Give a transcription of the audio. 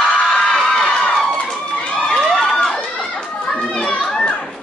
그리고.